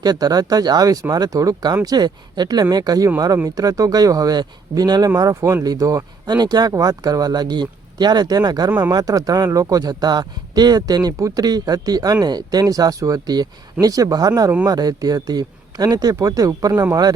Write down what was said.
કે તરત જ આવીશ, મારે થોડુંક કામ છે. એટલે મેં કહ્યું, મારો મિત્ર તો ગયો હવે. બિનલે મારો ફોન લીધો અને ક્યાંક વાત કરવા લાગી. ત્યારે તેના ઘરમાં માત્ર ત્રણ લોકો જ હતા. તે, તેની પુત્રી હતી અને તેની સાસુ હતી. નીચે બહારના રૂમમાં રહેતી હતી અને તે પોતે ઉપરના માળે.